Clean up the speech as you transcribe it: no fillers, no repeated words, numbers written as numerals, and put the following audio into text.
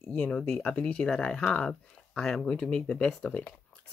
the ability that I have, I am going to make the best of it.